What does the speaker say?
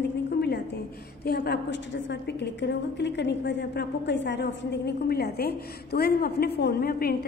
देखने को मिल जाते हैं। तो यहाँ पर आपको स्टेटस बार पे क्लिक करना होगा। क्लिक करने के बाद यहाँ पर आपको कई सारे ऑप्शन देखने को मिल जाते हैं। तो गाइस हम अपने फ़ोन में अपने।